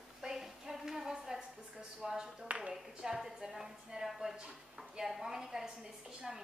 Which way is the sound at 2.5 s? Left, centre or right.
Right.